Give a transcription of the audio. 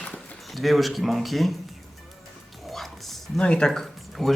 Dwie łyżki mąki. What? No i tak.